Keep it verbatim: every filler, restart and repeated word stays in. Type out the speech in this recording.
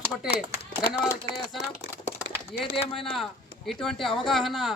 కొట్టి ధన్యవాదాలు తెలియజేస్తున్నాం. ఏదేమైనా ఇటువంటి అవగాహన.